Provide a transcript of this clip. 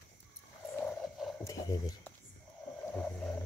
धीरे धीरे।